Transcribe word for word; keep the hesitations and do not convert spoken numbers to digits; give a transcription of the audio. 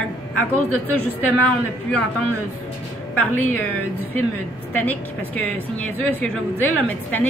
À cause de ça, justement, on a pu entendre parler euh, du film Titanic, parce que c'est niaiseux ce que je vais vous dire, là, mais Titanic,